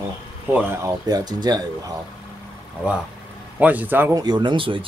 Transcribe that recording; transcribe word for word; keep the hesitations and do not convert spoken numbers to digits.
哦，后来后壁真正会有效，好不好？我是知影讲有冷水。